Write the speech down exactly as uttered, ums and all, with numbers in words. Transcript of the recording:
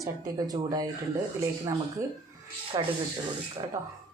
ചട്ടിയൊക്കെ ചൂടായിട്ടുണ്ട്. ഇതിലേക്ക് നമുക്ക് കടുകിട്ട് കൊടുക്കുക കേട്ടോ.